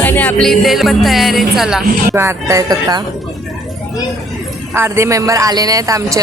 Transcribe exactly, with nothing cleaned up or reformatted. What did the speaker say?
आणि आपली इथे पण तयार आहे. चला, मारतायत आता. अर्धे मेंबर आले नाहीत आमचे.